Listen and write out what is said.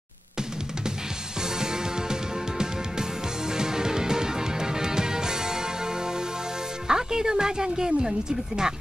アーケード麻雀ゲームの日物が。